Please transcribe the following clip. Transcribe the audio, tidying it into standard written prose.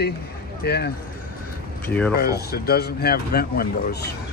Yeah. Beautiful. Because it doesn't have vent windows.